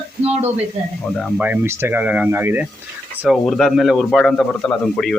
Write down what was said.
ನೋಡು ಬೇಕಾದ್ರೆ. ಹೌದಾ? ಬೈ ಮಿಸ್ಟೇಕ್ ಆಗ ಹಂಗಾಗಿದೆ. ಸೊ ಹುರ್ದಾದ್ಮೇಲೆ ಉರ್ಬಾಡು ಅಂತ ಬರುತ್ತಲ್ಲ, ಅದನ್ನು ಕೊಡಿ.